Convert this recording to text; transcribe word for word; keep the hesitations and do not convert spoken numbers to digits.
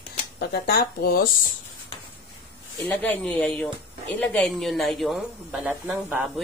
Pagkatapos, ilagay nyo yung, ilagay nyo na yung balat ng baboy.